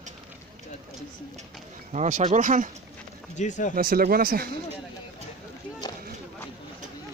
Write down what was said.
ها شاګل خان۔ جی سر۔ داسې لږ ونیسه۔